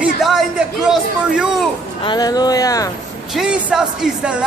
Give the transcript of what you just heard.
He died on the cross for you. Hallelujah. Jesus is the